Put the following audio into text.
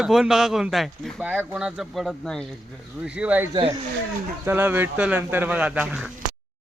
Phone बघा कोणता आहे. मी पाया कोणाचं पडत नाही, ऋषीबाईचं आहे. चला, भेटतो नंतर मग आता.